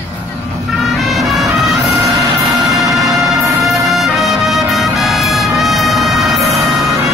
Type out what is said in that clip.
(no speech)